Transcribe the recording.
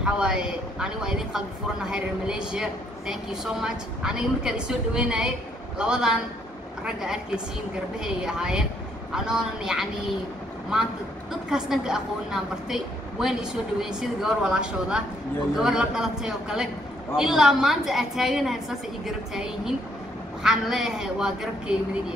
Waxaa waaye aniga waa idin qalbi furanahay reer Malaysia. Thank you so much. Aniga markaan isoo dhaweynayay, labadan ragga arkaysiin garbahayga ahaayeen, anoonan yacni maanta dadkaas dhanka aqooninaan bartay, wayna isoo dhaweeyeen sida gabar walaashooda oo gabar la dhalatay oo kale. Ilaa maanta aad taaganahay saasay ii garab taagan yihiin. Waxaan leeyahay waa garabkeyga midig.